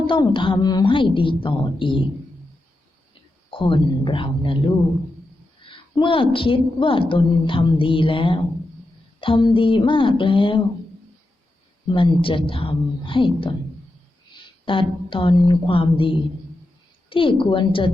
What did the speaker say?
ต้องทำให้ดีต่ออีก คนเรานะลูก เมื่อคิดว่าตนทำดีแล้ว ทำดีมากแล้ว มันจะทำให้ตน ตัดทอนความดี ที่ควรจะ